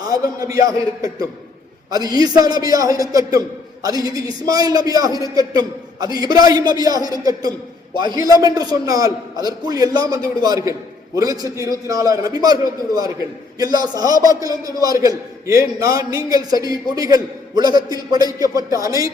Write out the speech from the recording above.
ஆதம் நபியாக இருக்கட்டும், அது ஈசா நபியாக இருக்கட்டும், அது இது இஸ்மாயில் நபியாக இருக்கட்டும், அது இப்ராஹிம் நபியாக இருக்கட்டும், அகிலம் என்று சொன்னால் அதற்குள் எல்லாம் வந்து விடுவார்கள். 1,24,000 நபிமார்கள் வந்து விடுவார்கள், எல்லா சஹாபாக்கள் வந்து விடுவார்கள். ஏன் நான், நீங்கள், செடி கொடிகள், உலகத்தில் படைக்கப்பட்ட அனைத்து.